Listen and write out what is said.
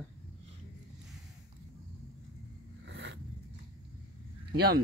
Yum.